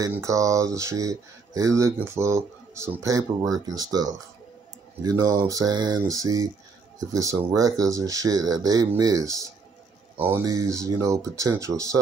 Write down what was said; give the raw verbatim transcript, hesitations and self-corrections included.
Cars and shit. They looking for some paperwork and stuff. You know what I'm saying? And see if it's some records and shit that they miss on these, you know, potential